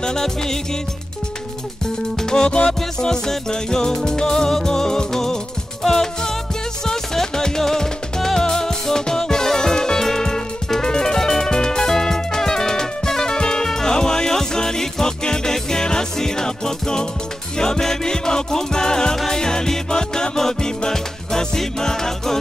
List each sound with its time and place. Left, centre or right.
0.0 s music: centre
2.2 s music: centre